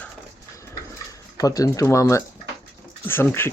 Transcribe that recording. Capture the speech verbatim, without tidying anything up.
Potem tu mamy samczyka.